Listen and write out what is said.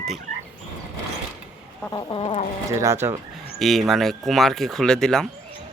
দিই। যে রাজা মানে কুমারকে খুলে দিলাম।